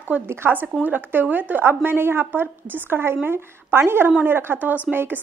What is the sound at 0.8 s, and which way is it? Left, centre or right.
A woman's voice, right.